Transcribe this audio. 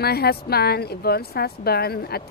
My husband, Yvonne's husband, Ate.